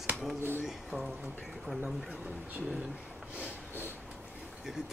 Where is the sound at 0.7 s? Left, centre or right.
Centre.